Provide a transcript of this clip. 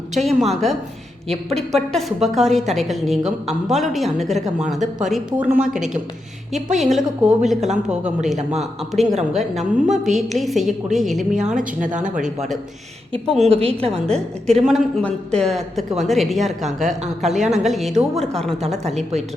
நிச்சயமாக எப்படிப்பட்ட சுபகாரிய தடைகள் நீங்கும், அம்பாளுடைய அனுகிரகமானது பரிபூர்ணமாக கிடைக்கும். இப்போ எங்களுக்கு கோவிலுக்கெல்லாம் போக முடியலம்மா அப்படிங்கிறவங்க நம்ம வீட்டிலேயே செய்யக்கூடிய எளிமையான சின்னதான வழிபாடு. இப்போ உங்கள் வீட்டில் வந்து திருமணம் வந்துக்கு வந்து ரெடியாக இருக்காங்க, கல்யாணங்கள் ஏதோ ஒரு காரணத்தால் தள்ளி போயிட்டுருக்கு.